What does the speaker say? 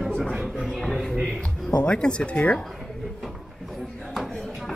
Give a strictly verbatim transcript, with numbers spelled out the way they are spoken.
Oh, I can sit here.